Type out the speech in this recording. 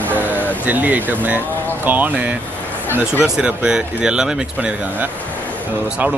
இந்த jelly item, கார்னு, அந்த sugar syrup, இது எல்லாமே மிக்ஸ் பண்ணியிருக்காங்க. சாப்பிடும்.